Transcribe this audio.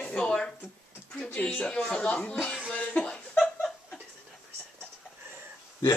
For The to be your lawfully wedded wife. Do the numbers have to do? Yeah.